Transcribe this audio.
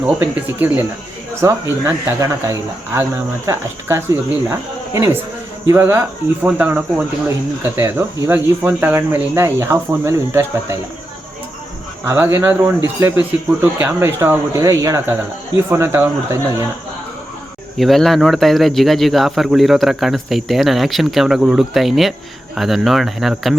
Open piece ಸಿಕ್ಕಿರಲಿಲ್ಲ. So ಇದು ನಾನು ತಗೊಳಕ್ಕಾಗಿಲ್ಲ. ಆಗ ನಾನು ಮಾತ್ರ ಅಷ್ಟು ಕಾಸು ಇರಲಿಲ್ಲ. ಎನಿವೇಸ್, ಇವಾಗ ಈ ಫೋನ್ ತಗೊಳಕ್ಕೂ ಒಂದು ತಿಂಗಳು ಹಿಂದಿನ ಕತೆ ಅದು. ಇವಾಗ ಈ ಫೋನ್ ತಗೊಂಡ್ಮೇಲಿಂದ ಯಾವ ಫೋನ್ ಮೇಲೂ ಇಂಟ್ರೆಸ್ಟ್ ಬರ್ತಾಯಿಲ್ಲ. ಅವಾಗೇನಾದರೂ ಒಂದು ಡಿಸ್ಪ್ಲೇ ಪೀಸ್ ಸಿಕ್ಬಿಟ್ಟು ಕ್ಯಾಮ್ರಾ ಇಷ್ಟ ಆಗ್ಬಿಟ್ಟಿದ್ರೆ ಹೇಳೋಕ್ಕಾಗಲ್ಲ, ಈ ಫೋನ ತಗೊಂಡ್ಬಿಡ್ತಾ ಇದ್ನೋ ಏನೋ. ಇವೆಲ್ಲ ನೋಡ್ತಾ ಇದ್ರೆ ಜಿಗ ಜಿಗ ಆಫರ್ಗಳು ಇರೋ ಥರ ಕಾಣಿಸ್ತೈತೆ. ನಾನು ಆ್ಯಕ್ಷನ್ ಕ್ಯಾಮ್ರಾಗಳು ಹುಡುಕ್ತಾ ಇದೀನಿ. ಅದನ್ನು ನೋಡೋಣ, ಏನಾದ್ರು ಕಮ್ಮಿ.